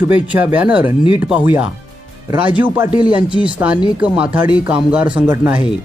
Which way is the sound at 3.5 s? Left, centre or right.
Centre.